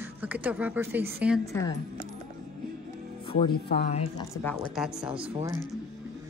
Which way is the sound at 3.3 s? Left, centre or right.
Centre.